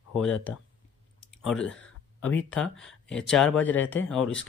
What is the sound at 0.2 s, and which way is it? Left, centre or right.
Speech, centre.